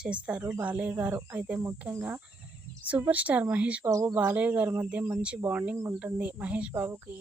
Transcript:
చేస్తారు బాలయ్య గారు. అయితే ముఖ్యంగా సూపర్ స్టార్ మహేష్ బాబు, బాలయ్య గారి మధ్య మంచి బాండింగ్ ఉంటుంది. మహేష్ బాబుకి.